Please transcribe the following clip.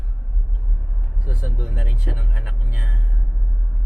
Susundo na rin siya ng anak niya.